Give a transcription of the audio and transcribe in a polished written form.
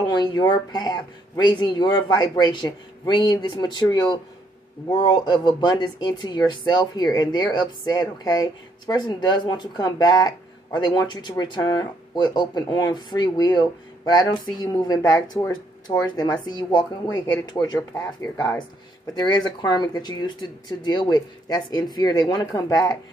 Following your path, raising your vibration, bringing this material world of abundance into yourself here. And they're upset, okay? This person does want to come back, or they want you to return with open arms, free will. But I don't see you moving back towards them. I see you walking away, headed towards your path here, guys. But there is a karmic that you used to deal with that's in fear. They want to come back.